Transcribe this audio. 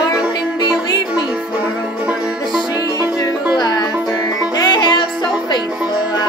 Darling, believe me, far over the sea through life, they have so faithful.